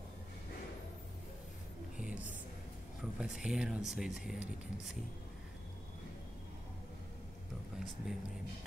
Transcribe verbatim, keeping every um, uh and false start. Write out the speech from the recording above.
His Prabhupada's hair also is here, you can see. Prabhupada's favorite.